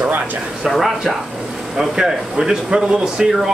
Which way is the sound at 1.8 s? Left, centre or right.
Centre.